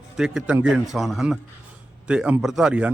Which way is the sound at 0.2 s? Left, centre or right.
Centre.